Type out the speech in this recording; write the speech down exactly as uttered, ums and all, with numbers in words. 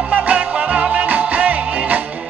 My back when I'm in pain.